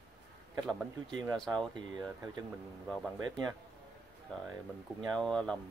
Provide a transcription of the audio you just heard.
Cách làm bánh chuối chiên ra sao thì theo chân mình vào bàn bếp nha. Rồi mình cùng nhau làm.